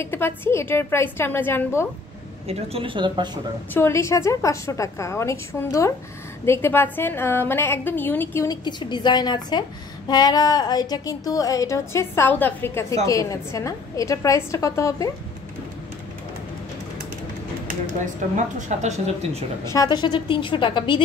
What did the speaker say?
দেখতে পাচ্ছি, এটার প্রাইসটা আমরা জানবো। এটা 40,500 টাকা। 40,500 টাকা। অনেক সুন্দর দেখতে পাচ্ছেন, মানে একদম ইউনিক ইউনিক কিছু ডিজাইন আছে ভাইয়ারা। এটা কিন্তু এটা হচ্ছে সাউথ আফ্রিকা থেকে এনেছে না? এটার প্রাইসটা কত হবে? এটার প্রাইসটা মাত্র 27,300 টাকা। 27,300 টাকা।